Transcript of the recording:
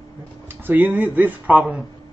So in this problem,